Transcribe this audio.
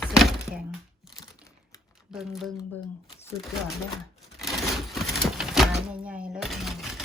แช่แข็ง เบิงเบิงเบิงสุดยอดเลยค่ะ ขาใหญ่ๆเลยพี่น้อง